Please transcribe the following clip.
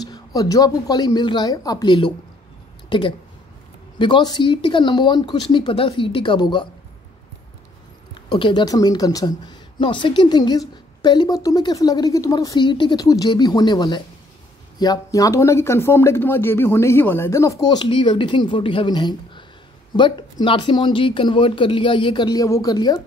और जो आपको कॉलेज मिल रहा है आप ले लो, ठीक है। Because CET का नंबर वन कुछ नहीं पता CET कब होगा। Okay, that's a main concern. Now second thing is, पहली बात तुम्हें कैसे लग रहा है कि तुम्हारा CET के थ्रू JB होने वाला है, या यहाँ तो होना कि कंफर्म्ड है कि तुम्हारा JB होने ही वाला है, then of course leave everything what you have in hand. But नारसिमोन ji convert कर लिया, ये कर लिया, वो कर लिया।